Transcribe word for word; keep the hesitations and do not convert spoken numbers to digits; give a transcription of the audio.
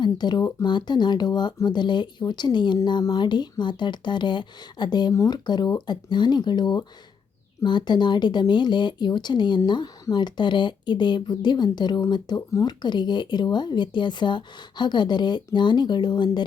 ವಂತರು ಮಾತನಾಡುವ ಮೊದಲೇ ಯೋಚನೆಯನ್ನು ಮಾಡಿ ಮಾತಾಡ್ತಾರೆ. ಅದೇ ಮೂರ್ಖರು, ಅಜ್ಞಾನಿಗಳು ಮಾತನಾಡಿದ ಮೇಲೆ ಯೋಚನೆಯನ್ನು ಮಾಡ್ತಾರೆ. ಇದೇ ಬುದ್ಧಿವಂತರು ಮತ್ತು ಮೂರ್ಖರಿಗೆ ಇರುವ ವ್ಯತ್ಯಾಸ. ಹಾಗಾದರೆ ಜ್ಞಾನಿಗಳು ಅಂದರೆ.